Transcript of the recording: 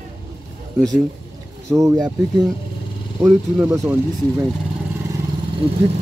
You see, so we are picking only two numbers on this event. We pick.